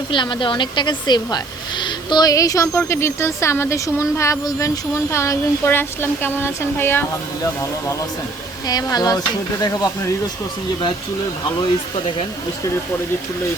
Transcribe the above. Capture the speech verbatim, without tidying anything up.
ফেলে আমাদের অনেক টাকা সেভ হয়। তো এই সম্পর্কে ডিটেলস আমাদের সুমন ভাইয়া বলবেন। সুমন ভাই, অনেকদিন পরে আসলাম, কেমন আছেন ভাইয়া? আলহামদুলিল্লাহ ভালো, ভালো আছেন? হ্যাঁ, ভালো আছি। শুরুতে দেখাবো, আপনি রিকোয়েস্ট করছেন যে ভাই চুলের ভালো স্পা দেখেন, স্ট্রেটের পরে যে চুলের।